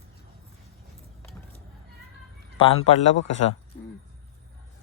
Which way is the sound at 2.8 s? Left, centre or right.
Left.